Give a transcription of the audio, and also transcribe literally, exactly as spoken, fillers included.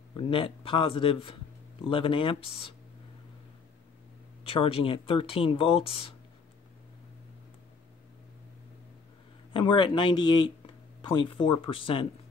We're net positive eleven amps, charging at thirteen volts, and we're at ninety-eight point four percent.